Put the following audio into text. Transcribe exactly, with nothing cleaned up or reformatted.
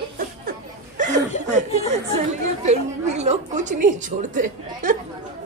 चलिए, फिल्मी लोग कुछ नहीं छोड़ते।